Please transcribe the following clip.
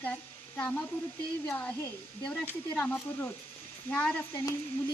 तर रामापूर ते हे देवराष्ट्री ते रामापूर रोड ह्या रस्त्याने मुली.